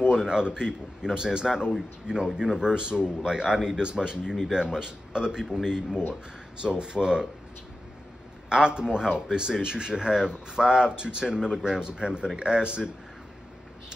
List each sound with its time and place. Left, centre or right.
0.1 s speech: centre
8.5 s speech: right